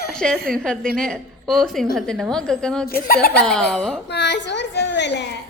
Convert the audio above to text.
പക്ഷെ സിംഹത്തിന്, ഓ സിംഹത്തിന്റെ മുഖമൊക്കെ നോക്കിയ പാവം. മാഷ് കുറച്ചതല്ലേ?